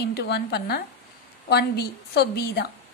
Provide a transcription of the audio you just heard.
Into 1 பண்ணால் 1 B. So B தான்.